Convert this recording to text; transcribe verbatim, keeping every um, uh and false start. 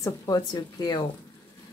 Support your girl.